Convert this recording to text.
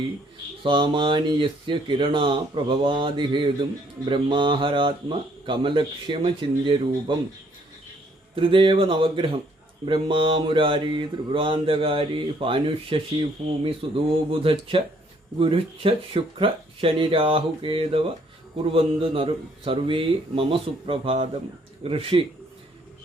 സാമാനിയസ്യ കിരണാ പ്രഭവാദിഹേതും ബ്രഹ്മാഹരാത്മ കമലക്ഷ്യമചിന്യരൂപം. ത്രിദേവ നവഗ്രഹം ബ്രഹ്മാമുരാരി ത്രിപുരാന്തകാരി ഭാനുശശി ഭൂമി സുതോബുധച്ഛ ഗുരുച്ഛ ശുക്ര ശനിരാഹുകേതവ കുർവന്തു സർവേ മമ സുപ്രഭാതം. ഋഷി.